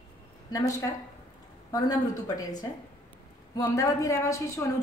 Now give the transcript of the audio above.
નમસ્કાર, મારું નામ ઋતુ પટેલ છે. હું અમદાવાદની રહેવાસી છું અને હું